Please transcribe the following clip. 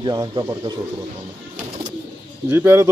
आँख का पर का शौक करवाता हूँ मैं। जी प्यारे।